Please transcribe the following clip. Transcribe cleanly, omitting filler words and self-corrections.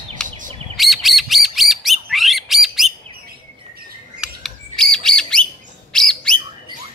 (no speech)